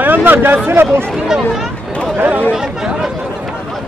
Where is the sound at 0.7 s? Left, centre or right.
Right.